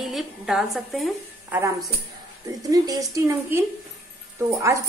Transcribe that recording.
Leaf डाल सकते हैं आराम से। तो इतनी टेस्टी नमकीन तो आज।